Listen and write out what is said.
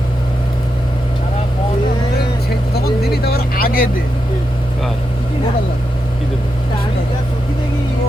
সেই তো তখন দিবি, তারপর আগে দে। কার? কি দেবো?